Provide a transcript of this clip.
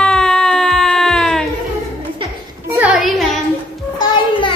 Sorry ma'am. Sorry.